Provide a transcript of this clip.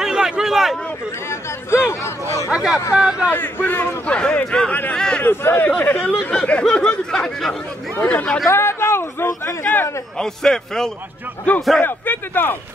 Green light, green light. Zeus, I got $5 to put it on the ground. Look at that. $5, Zeus. I got it. On set, fella. Zeus, hell, $50.